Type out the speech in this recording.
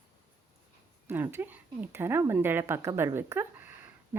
ನೋಡಿರಿ, ಈ ಥರ ಒಂದೆಳೆ ಪಾಕ ಬರಬೇಕು.